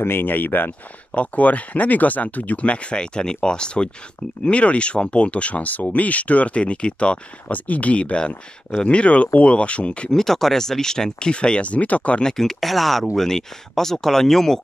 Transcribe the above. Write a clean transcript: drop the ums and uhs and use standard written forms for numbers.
Eseményeiben, akkor nem igazán tudjuk megfejteni azt, hogy miről is van pontosan szó, mi is történik itt az igében, miről olvasunk, mit akar ezzel Isten kifejezni, mit akar nekünk elárulni azokkal a nyomokkal,